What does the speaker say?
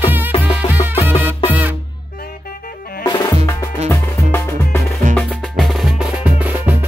(no speech)